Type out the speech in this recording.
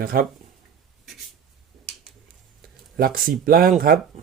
นะครับ หลัก10ล่างครับ